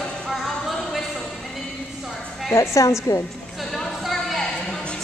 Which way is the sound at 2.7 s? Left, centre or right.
Left.